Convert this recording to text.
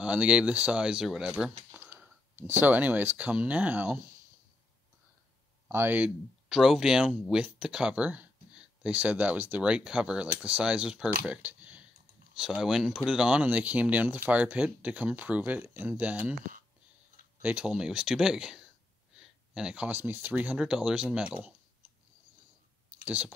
And they gave this size or whatever. And so anyways, come now, I drove down with the cover. They said that was the right cover, like the size was perfect. So I went and put it on, and they came down to the fire pit to come prove it, and then they told me it was too big. And it cost me $300 in metal. Disappointing.